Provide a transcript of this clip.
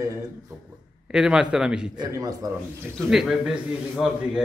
Tutto qua. È rimasta l'amicizia. È rimasta l'amicizia. E tutti quei bei ricordi che